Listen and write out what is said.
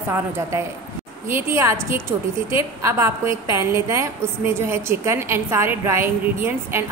आसान हो जाता है। ये थी आज की एक छोटी सी टिप। अब आपको एक पैन लेना है, उसमें जो है चिकन एंड सारे dry ingredients and.